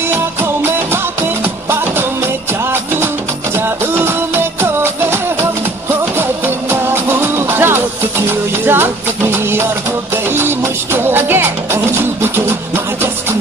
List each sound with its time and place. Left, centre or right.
0.1 s music: right